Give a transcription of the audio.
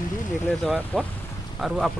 মেঘালয় যোৱা পথ। আৰু।